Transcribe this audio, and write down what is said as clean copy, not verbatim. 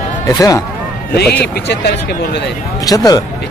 ऐसे ना? नहीं, 75 इसके बोल रहे थे। 75?